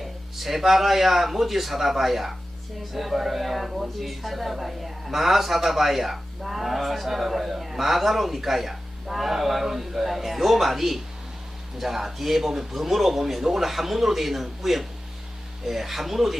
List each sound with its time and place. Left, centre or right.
0.0 s speech: centre